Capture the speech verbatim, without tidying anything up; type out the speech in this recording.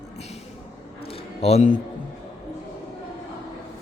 Un.